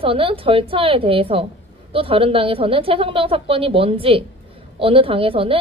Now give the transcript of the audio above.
절차에 대해서, 또 다른 당에서는 채상병 사건이 뭔지, 어느 당에서는